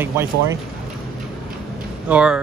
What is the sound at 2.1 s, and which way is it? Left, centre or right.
Speech, centre.